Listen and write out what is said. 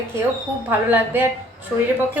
খেয়েও খুব ভালো লাগবে আর শরীরের পক্ষে।